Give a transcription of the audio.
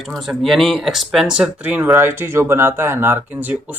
से यानी एक्सपेंसिव तरीन वैरायटी जो बनाता है नारकिन जी, उस।